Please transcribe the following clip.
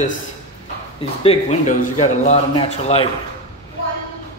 These big windows, you got a lot of natural light.